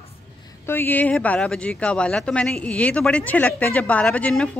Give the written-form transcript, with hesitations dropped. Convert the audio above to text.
तो ये है 12 बजे का वाला। तो मैंने ये तो बड़े अच्छे लगते हैं जब 12 बजे इनमें।